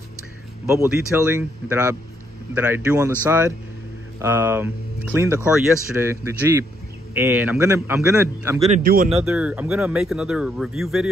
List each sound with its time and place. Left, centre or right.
0.7 s a man's voice: centre
4.2 s a man's voice: centre
8.7 s speech: right
9.2 s speech: centre